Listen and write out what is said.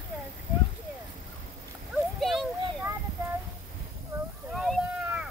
Stay here. No, stay here.